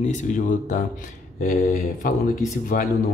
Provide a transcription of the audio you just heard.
Nesse vídeo eu vou estar falando aqui se vale ou não.